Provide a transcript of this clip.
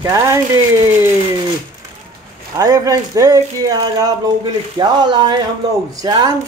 Candy. आइए friends, देखिए आज आप लोगों के लिए क्या लाए हम लोग।